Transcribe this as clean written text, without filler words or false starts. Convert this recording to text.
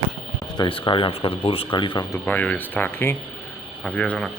W tej skali na przykład Burj Khalifa w Dubaju jest taki, a wieża, na